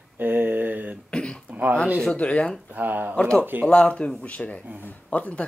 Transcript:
Muxuu Aan soo duceeyaan. Ha. Horta wallahi horta way ku sheegay horta intaa.